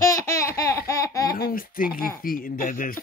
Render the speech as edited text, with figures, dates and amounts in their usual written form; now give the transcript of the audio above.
No stinky feet in Dada's.